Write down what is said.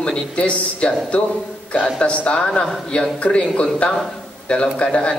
Menitis jatuh ke atas tanah yang kering kontang dalam keadaan.